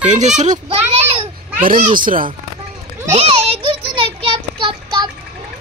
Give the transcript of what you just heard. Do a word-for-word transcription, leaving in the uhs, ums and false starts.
ఏం చేస్తారు? బర్రెలు చూస్తురా? ఎగురుతున్నాయి. Cup cup cup.